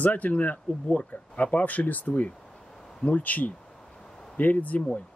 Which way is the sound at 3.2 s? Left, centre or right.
Left.